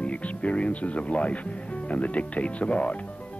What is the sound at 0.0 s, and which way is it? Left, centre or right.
Music, left.